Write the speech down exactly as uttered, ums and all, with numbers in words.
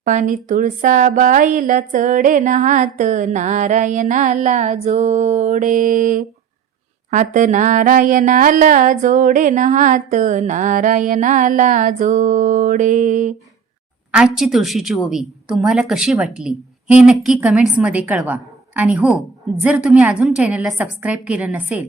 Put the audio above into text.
पाणी तुळसाबाईला चढेन हात नारायणाला जोडे, हात नारायणाला जोडे न हात नारायणाला जोडे. आजची तुळशीची ओवी तुम्हाला कशी वाटली हे नक्की कमेंट्समध्ये कळवा. आणि हो, जर तुम्ही अजून चॅनलला सबस्क्राईब केलं नसेल.